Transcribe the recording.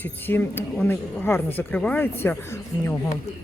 Ці вони гарно закриваються в нього.